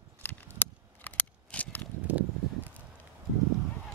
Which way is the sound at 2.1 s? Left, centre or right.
Right.